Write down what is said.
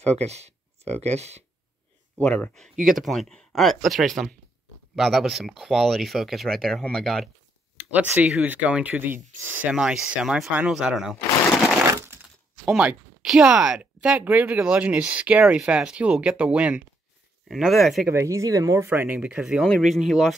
Focus. Focus. Whatever. You get the point. Alright, let's race them. Wow, that was some quality focus right there. Oh my god. Let's see who's going to the semi-semifinals. I don't know. Oh my god! That Gravedigger Legend is scary fast. He will get the win. And now that I think of it, he's even more frightening because the only reason he lost